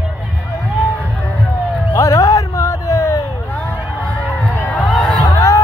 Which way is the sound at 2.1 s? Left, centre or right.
Left.